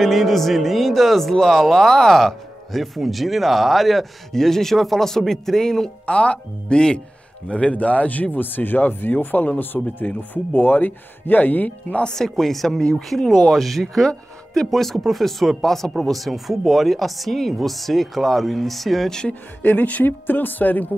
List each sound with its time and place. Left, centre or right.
0.0 s speech: centre
6.0 s speech: left
12.0 s speech: centre
13.3 s speech: centre
19.6 s speech: left